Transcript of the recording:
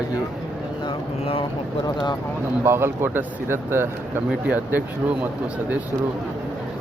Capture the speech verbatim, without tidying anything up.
ನಮ್ಮ ಬಾಗಲಕೋಟೆ ಸೀರತ್ ಕಮಿಟಿ ಅಧ್ಯಕ್ಷರು ಮತ್ತು ಸದಸ್ಯರು.